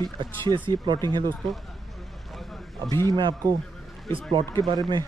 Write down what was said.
अच्छी ऐसी ये प्लॉटिंग है दोस्तों। अभी मैं आपको इस प्लॉट के बारे में